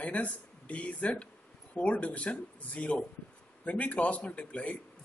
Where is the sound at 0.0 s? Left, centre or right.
Left.